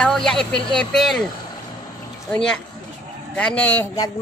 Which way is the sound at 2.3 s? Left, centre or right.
Centre.